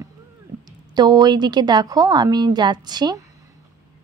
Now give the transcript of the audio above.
তো ওইদিকে দেখো আমি যাচ্ছি।